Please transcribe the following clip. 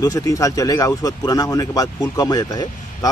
2 से 3 साल चलेगा, उस वक्त पुराना होने के बाद फूल कम हो जाता है। तो आप।